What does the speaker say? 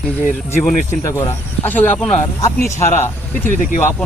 নিজের জীবনের চিন্তা করা। আসলে আপনি ছাড়া পৃথিবীতে কেউ আপন।